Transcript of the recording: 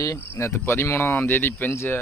நேற்று 13ஆம் தேதி பெஞ்ச.